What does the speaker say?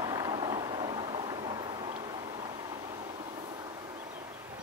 (no speech)